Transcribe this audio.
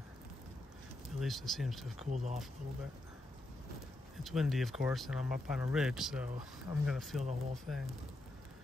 At least it seems to have cooled off a little bit. It's windy, of course, and I'm up on a ridge, so I'm going to feel the whole thing.